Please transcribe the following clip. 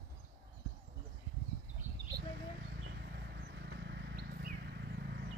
(no speech)